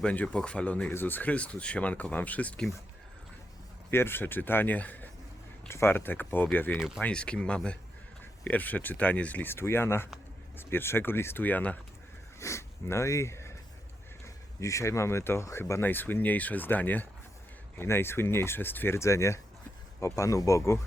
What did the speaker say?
Będzie pochwalony Jezus Chrystus. Siemanko wam wszystkim. Pierwsze czytanie, czwartek po objawieniu pańskim mamy. Pierwsze czytanie z listu Jana, z pierwszego listu Jana. No i dzisiaj mamy to chyba najsłynniejsze zdanie i najsłynniejsze stwierdzenie o Panu Bogu.